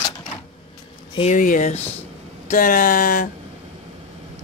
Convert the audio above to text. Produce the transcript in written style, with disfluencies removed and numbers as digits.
Here he is. Ta-da!